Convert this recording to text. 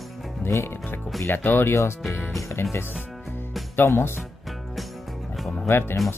De recopilatorios de diferentes tomos. Ahí podemos ver, tenemos